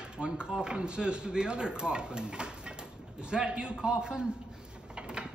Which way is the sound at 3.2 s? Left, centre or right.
Right.